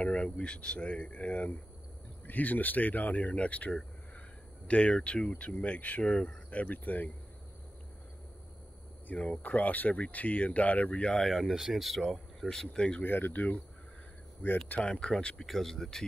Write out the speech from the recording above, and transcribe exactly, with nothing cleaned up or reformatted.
We should say, and he's gonna stay down here an extra day or two to make sure everything, you know, cross every T and dot every I on this install. There's some things we had to do. We had time crunch because of the T.